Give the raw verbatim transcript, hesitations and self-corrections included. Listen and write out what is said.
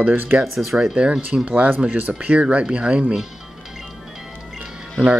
There's Ghetsis right there, and Team Plasma just appeared right behind me. And our